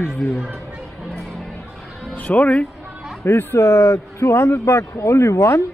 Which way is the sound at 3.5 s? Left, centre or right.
Left.